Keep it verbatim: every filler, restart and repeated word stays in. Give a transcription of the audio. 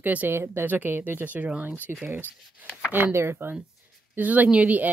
Gonna say it, but it's okay. They're just her drawings. Who cares? And they're fun. This was like near the end.